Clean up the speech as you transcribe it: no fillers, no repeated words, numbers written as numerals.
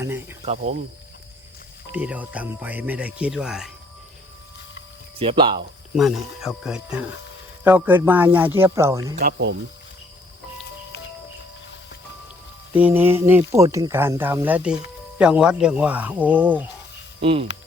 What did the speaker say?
เนี่ย ครับผม ที่เราทำไปไม่ได้คิดว่า เสียเปล่า มันเนี่ยเราเกิดนะเราเกิดมาญาเทียบเปล่านะ ครับผม ทีนี้นี่พูดถึงการทำและที่เรื่องวัดเรื่องว่า โอ้ อืม